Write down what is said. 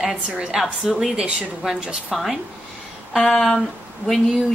Answer is absolutely, they should run just fine. When you